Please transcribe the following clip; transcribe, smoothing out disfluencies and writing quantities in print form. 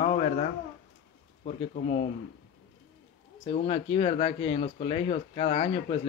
¿Verdad? Porque como según aquí, ¿verdad? Que en los colegios cada año pues le